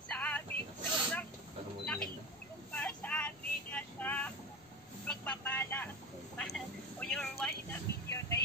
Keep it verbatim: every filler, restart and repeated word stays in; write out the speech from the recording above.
Sa amin. Sobrang laking tulong para sa amin at uh, pagpapala. You're one in a million.